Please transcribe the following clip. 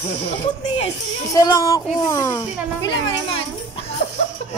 Abot niya. Isa lang ako ah. Pila man iman?